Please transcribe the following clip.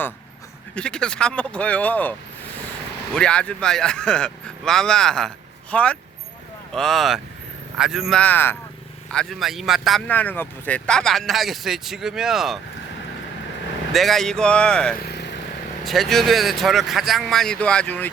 이렇게 사 먹어요. 우리 아줌마, mama, hot? 아줌마, 아줌마 이마 땀 나는 거 보세요. 땀 안 나겠어요, 지금요. 내가 이걸 제주도에서 저를 가장 많이 도와주는.